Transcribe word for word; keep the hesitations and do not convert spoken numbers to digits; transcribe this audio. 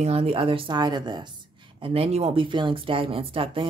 On the other side of this. And then you won't be feeling stagnant and stuck. Then